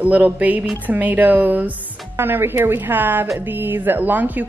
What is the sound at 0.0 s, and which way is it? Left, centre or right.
Speech, right.